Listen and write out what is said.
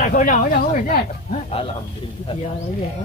Alhamdulillah. Ya.